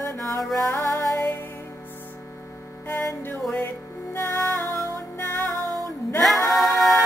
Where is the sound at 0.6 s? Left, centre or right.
Left.